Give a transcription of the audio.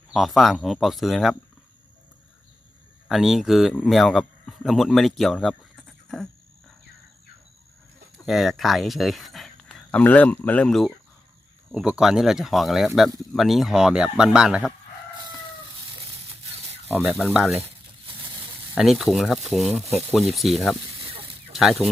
ห่อฝรั่งหงเป่าซือนะครับ อันนี้คือแมวกับละมุดไม่ได้เกี่ยวนะครับ แค่อยากถ่ายเฉยๆเอามาเริ่มดู อุปกรณ์ที่เราจะห่อกันเลยครับแบบวันนี้ห่อแบบบ้านๆนะครับ ห่อแบบบ้านๆเลย อันนี้ถุงนะครับ ถุง6x24นะครับ ใช้ถุง